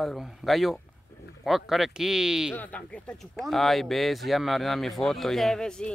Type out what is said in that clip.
Gallo. Aquí. Ay, ves, ya me arruinó mi foto. Ya.